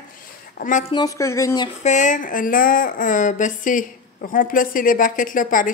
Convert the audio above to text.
Maintenant, ce que je vais venir faire, là, c'est remplacer les barquettes là par les